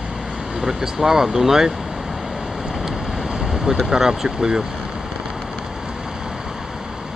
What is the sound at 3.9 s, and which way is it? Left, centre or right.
Speech, centre.